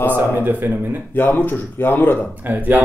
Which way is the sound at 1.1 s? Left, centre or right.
Left.